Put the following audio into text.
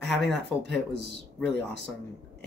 Having that full pit was really awesome.